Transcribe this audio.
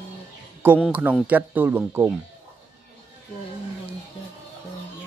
គង់ក្នុងចិត្តទូលបង្គំ។ គង់ក្នុងចិត្ត។